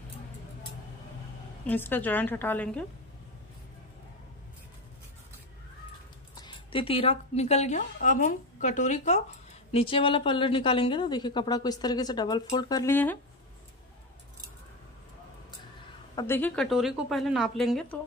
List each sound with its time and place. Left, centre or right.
1.7 s a woman's voice: centre
6.4 s a woman's voice: centre
16.2 s a woman's voice: centre